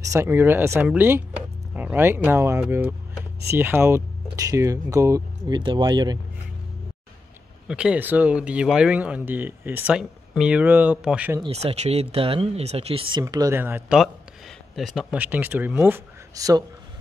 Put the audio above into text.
Side mirror assembly. Alright, now I will see how to go with the wiring. Okay, so the wiring on the side mirror portion is actually done. It's actually simpler than I thought. There's not much things to remove. So